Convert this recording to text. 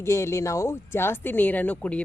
ಬೇಸಿಗೆಯಲ್ಲಿ ನಾವು ಜಾಸ್ತಿ ನೀರನ್ನು ಕುಡಿಯಬೇಕು.